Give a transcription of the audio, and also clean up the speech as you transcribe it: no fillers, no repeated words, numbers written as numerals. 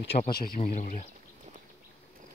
Çapa çekimi gir buraya.